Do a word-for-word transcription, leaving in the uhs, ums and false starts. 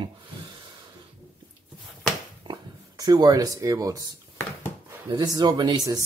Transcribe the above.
True wireless earbuds. Now this is Urbanesis.